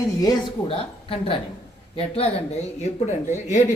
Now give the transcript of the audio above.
ఏస్ కూడా కంట్రానిమ్. ఎట్లాగంటే ఎప్పుడంటే ఏ.